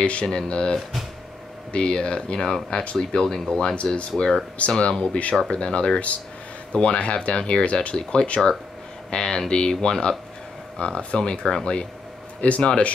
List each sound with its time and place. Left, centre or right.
0.0 s speech: left
3.0 s speech: centre